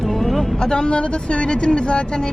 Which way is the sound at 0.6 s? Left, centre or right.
Left.